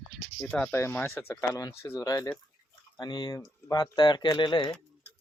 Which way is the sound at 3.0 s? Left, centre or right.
Left.